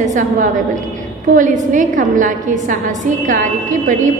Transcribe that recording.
ऐसा हुआ है बल्कि पुलिस ने कमला की साहसी कार्य की बड़ी।